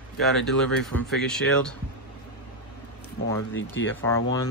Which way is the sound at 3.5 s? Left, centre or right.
Left.